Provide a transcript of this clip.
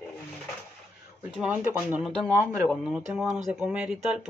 Últimamente cuando no tengo hambre, cuando no tengo ganas de comer y tal,